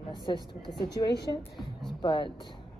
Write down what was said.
Assist with the situation, but.